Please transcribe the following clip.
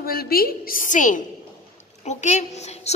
Will be same. Okay. So